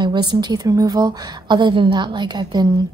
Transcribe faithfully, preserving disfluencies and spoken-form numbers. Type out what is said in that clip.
My wisdom teeth removal. Other than that, like I've been